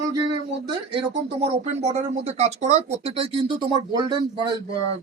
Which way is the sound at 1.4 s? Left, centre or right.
Right.